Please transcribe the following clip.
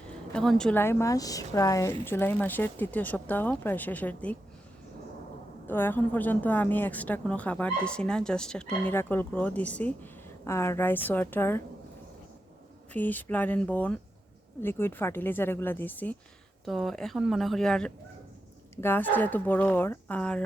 এখন জুলাই মাস, প্রায় জুলাই মাসের তৃতীয় সপ্তাহ, প্রায় শেষের দিক। তো এখন পর্যন্ত আমি এক্সট্রা কোনো খাবার দিছি না, জাস্ট একটু মিরাকল গ্রো দিছি আর rice water, fish blood and bone liquid fertilizer এগুলো দিছি। তো এখন মনে করি আর গাছ যেহেতু বড় আর।